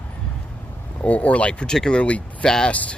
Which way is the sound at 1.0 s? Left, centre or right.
Left.